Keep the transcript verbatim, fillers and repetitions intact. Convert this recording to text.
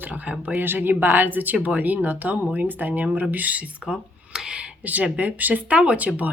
Trochę, bo jeżeli bardzo Cię boli, no to moim zdaniem robisz wszystko, żeby przestało Cię boleć.